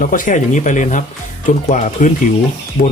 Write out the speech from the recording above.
เราก็แช่อย่างนี้ไปเลยนะครับ จนกว่าพื้นผิวบน